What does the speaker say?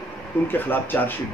उनके खिलाफ चार्जशीट।